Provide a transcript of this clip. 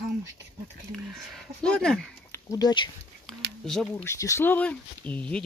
Камушки подклеить. Ладно, удачи. Зову Ростислава и едем.